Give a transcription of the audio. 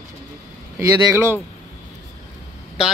ये देख लो।